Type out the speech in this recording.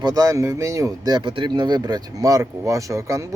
Попадаємо в меню, де потрібно вибрати марку вашого.